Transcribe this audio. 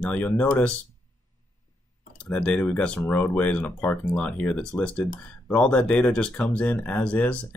Now you'll notice that data, we've got some roadways and a parking lot here that's listed, but all that data just comes in as is.